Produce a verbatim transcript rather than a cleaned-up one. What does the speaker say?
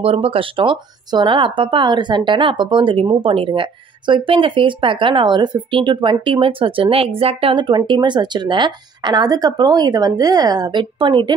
ரொம்ப கஷ்டம். ஸோ அதனால் அப்பப்போ ஆகிற சன்டேனை அப்பப்போ வந்து ரிமூவ் பண்ணிடுங்க. ஸோ இப்போ இந்த ஃபேஸ் பேக்கை நான் ஒரு fifteen to twenty minutes வச்சுருந்தேன். எக்ஸாக்டாக வந்து டுவெண்ட்டி மினிட்ஸ் வச்சுருந்தேன். அண்ட் அதுக்கப்புறம் இதை வந்து வெட் பண்ணிவிட்டு.